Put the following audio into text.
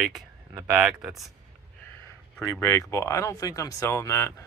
In the back, that's pretty breakable. I don't think I'm selling that.